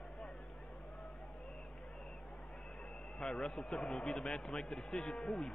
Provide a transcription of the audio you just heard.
Russell Tiffin will be the man to make the decision. Oh, he